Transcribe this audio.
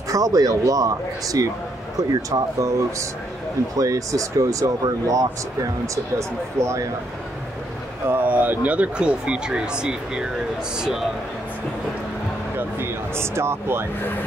Probably a lock, so you put your top bows in place. This goes over and locks it down so it doesn't fly up. Another cool feature you see here is got the stoplight.